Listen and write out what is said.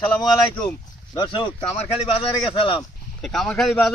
আসসালামু আলাইকুম দর্শক, কামারখালী বাজারে গেছিলাম। কামারখালী বাজার।